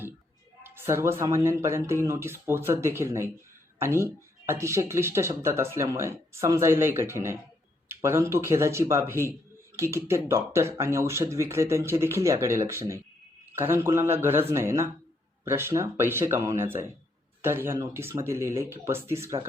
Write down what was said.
सर्वसामान्यांपर्यंत ही नोटीस पोहोचत देखील नाही आणि अतिशय क्लिष्ट शब्दात असल्यामुळे समजायलाही कठीण आहे. परंतु खेदाची बाब ही की कित्येक डॉक्टर आणि औषध विक्रेत्यांचे देखील याकडे लक्ष नाही, कारण कुणाला गरज नाही आहे ना. प्रश्न पैसे कमावण्याचा आहे. तर या नोटीसमध्ये लिहिले की 35 प्रकार.